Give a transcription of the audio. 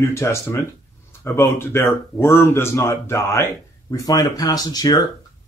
New Testament about their worm does not die. We find a passage here.